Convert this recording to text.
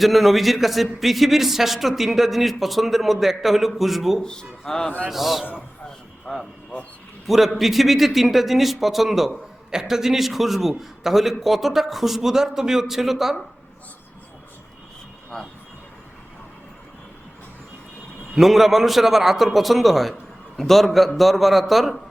জন্য নবীজির কাছে পৃথিবীর শ্রেষ্ঠ তিনটা জিনিস পছন্দের মধ্যে একটা হলো খুশবু। পুরো পৃথিবীতে তিনটা জিনিস পছন্দ, একটা জিনিস খুশবু। তাহলে কতটা খুশবুদার তবিয়ত ছিল তার। নোংরা মানুষের আবার আতর পছন্দ হয়, দরবার আতর।